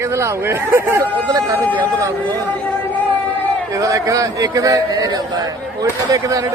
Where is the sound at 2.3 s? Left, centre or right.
Left.